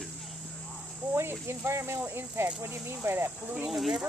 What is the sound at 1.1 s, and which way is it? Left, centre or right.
Speech, right.